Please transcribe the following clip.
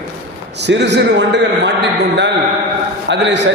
சிறு சிறு வண்டுகள் மாட்டிக்கொண்டால் அதில்.